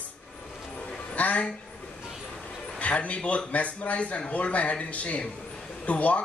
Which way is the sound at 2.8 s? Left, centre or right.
Left.